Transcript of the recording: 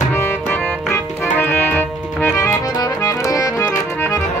(no speech)